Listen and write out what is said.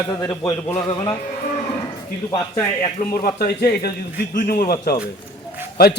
এটা বলা যাবে না, কিন্তু বাচ্চা 1 নম্বর বাচ্চা হয়েছে, এটা 2 নম্বর বাচ্চা হবে। হয়।